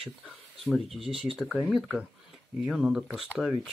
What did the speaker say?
Смотрите, здесь есть такая метка, ее надо поставить.